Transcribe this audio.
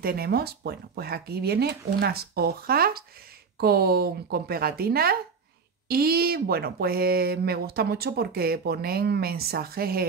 Tenemos, bueno, pues aquí vienen unas hojas con pegatinas y bueno, pues me gusta mucho porque ponen mensajes.